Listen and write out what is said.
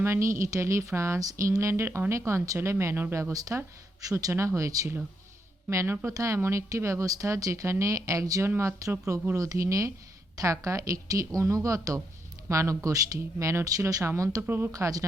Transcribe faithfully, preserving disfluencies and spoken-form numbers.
Germany, Italy, France, ইংল্যান্ডের অনেক অঞ্চলে ম্যানর ব্যবস্থার সূচনা হয়েছিল। ম্যানর প্রথা এমন একটি ব্যবস্থা যেখানে একজন মাত্র প্রভুর অধীনে থাকা একটি অনুগত মানবগোষ্ঠী। ম্যানর ছিল সামন্ত প্রভুর খাজনা।